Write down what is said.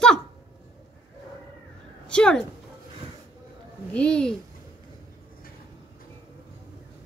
Stop. Qyre. Gi.